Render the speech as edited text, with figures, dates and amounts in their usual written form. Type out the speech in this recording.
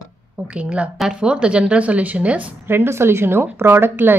ஓகேங்களா? Therefore, the general solution is, ரெண்டு சொல்யூஷனும் ப்ராடக்டில்.